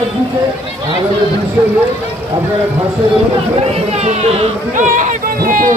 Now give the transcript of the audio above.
আগামী 20শে মে আপনারা ঘাসের উপর।